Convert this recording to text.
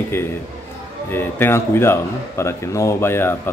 Que tengan cuidado, ¿no? Para que no vaya a pasar.